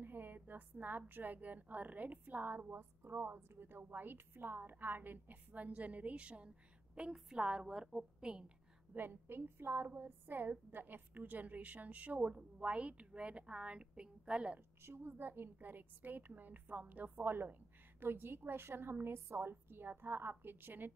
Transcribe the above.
है the snapdragon, a red flower was crossed with a white flower and in F1 generation pink flower were obtained. When pink flower were self, the F2 generation showed white, red and pink color. Choose the incorrect statement from the following. तो ये question हमने solve किया था आपके genetic.